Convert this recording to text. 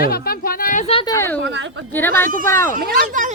પપ્પાનો phone આવ્યો છે તે ઘેરા બાઈક ઉપર આવો.